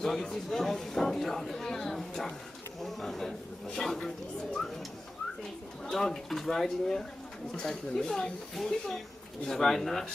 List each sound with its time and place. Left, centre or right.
0.0 s speech: centre
5.9 s speech: centre